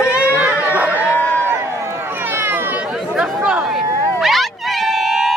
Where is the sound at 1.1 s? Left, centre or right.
Left.